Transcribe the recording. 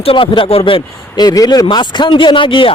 চলাফেরা করবেন, এই রেলের মাঝখান দিয়ে না গিয়া।